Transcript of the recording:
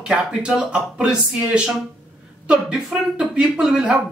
Capital appreciation. So different people will have